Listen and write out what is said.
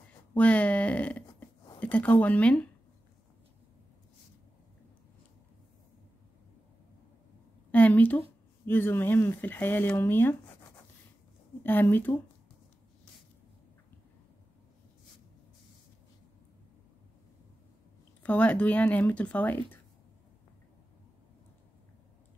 ويتكون من أهميته جزء مهم في الحياة اليومية، أهميته فوائده، يعني أهميته الفوائد.